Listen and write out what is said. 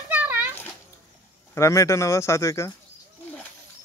Ramya ఎటన్నావా Satwik?